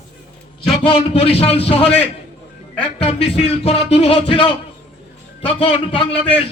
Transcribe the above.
যখন বরিশাল শহরে একটা মিছিল করা দুরূহ ছিল, তখন বাংলাদেশ।